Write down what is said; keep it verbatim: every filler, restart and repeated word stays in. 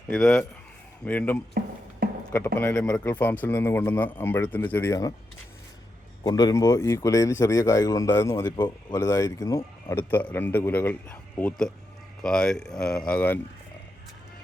ഇത് വീണ്ടും കട്ടപ്പനയിലെ മിറക്കിൾ ഫാംസിൽ നിന്ന് കൊണ്ടുവന്ന അമ്പഴത്തിന്റെ ചെടിയാണ്. കൊണ്ടുവരുമ്പോൾ ഈ കുലയിൽ ചെറിയ കായ്കളുണ്ടായിരുന്നു. അതിപ്പോൾ വലുതായിരിക്കുന്നു. അടുത്ത രണ്ട് കുലകൾ പൂത്ത് കായ ആകാൻ.